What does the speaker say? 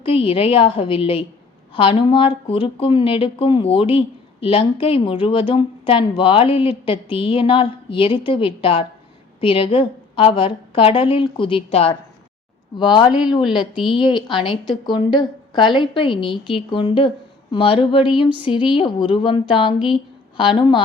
இரையாகவில்லை. ஹனுமார் குறுக்கும் நெடுக்கும் ஓடி லங்கை முழுவதும் தன் வாலிலிட்ட தீயினால் எரித்து விட்டார். பிறகு அவர் கடலில் குதித்தார். வாலில் உள்ள தீயை அணைத்து கொண்டு களைப்பை நீக்கிக் கொண்டு மறுபடியும் சிறிய உருவம் தாங்கி ஹனுமார்.